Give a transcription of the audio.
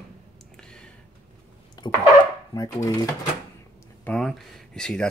Open the microwave bong. You see that's